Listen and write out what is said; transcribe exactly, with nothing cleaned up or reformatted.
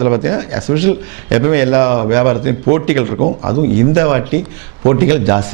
பார்த்தீங்கன்னா as usual எப்பவுமே எல்லா வியாபாரத்துலையும் போட்டிகள் இருக்கும். அதுவும் இந்த வாட்டி போட்டிகள் ஜாஸ்தி.